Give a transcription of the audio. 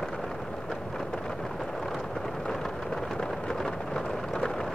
(no speech)